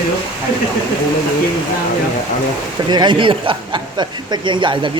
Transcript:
ตะเกียงให้พี่ ตะเกียงใหญ่ตะเกียง